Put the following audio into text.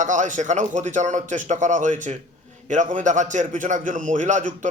হয়, সেখানেও ক্ষতি চালানোর চেষ্টা করা হয়েছে, এরকমই দেখাচ্ছে। এর পিছনে একজন মহিলা যুক্ত।